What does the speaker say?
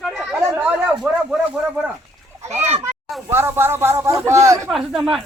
અલે ના લે, ઉભો રે, ઉભો રે, ઉભો રે, ઉભો રે. ઉભા રહો, ઉભા રહો, ઉભા રહો, ઉભા રહો, બસ. પાછું તમારે.